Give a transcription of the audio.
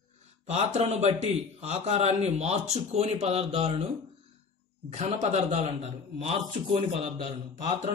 పాత్రను బట్టి ఆకారాన్ని మార్చుకోని పదార్థాలను ఘన పదార్థాలు అంటారు. మార్చుకోని పదార్థాలను పాత్ర.